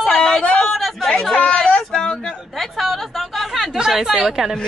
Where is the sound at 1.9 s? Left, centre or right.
Left.